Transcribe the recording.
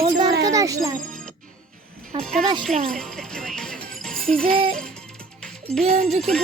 Oldu arkadaşlar. Arkadaşlar, size bir önceki.